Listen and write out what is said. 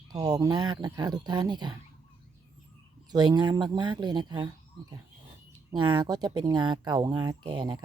ทองนาคนะคะ ทุกท่านนี่ค่ะ สวยงามมากๆเลยนะคะนี่ค่ะ งาก็จะเป็นงาเก่างาแก่นะคะ